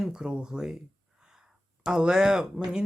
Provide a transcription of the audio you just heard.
Круглий. Але мені